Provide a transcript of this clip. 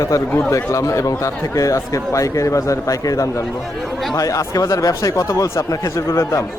তার গুড় দেখলাম এবং তার থেকে আজকে পাইকারি বাজার পাইকারি দাম জানবো। ভাই, আজকে বাজার ব্যবসায়ী কত বলছে আপনার খেজুর গুড়ের দাম?